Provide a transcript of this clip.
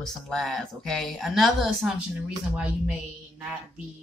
With some lies, okay? Another assumption, the reason why you may not be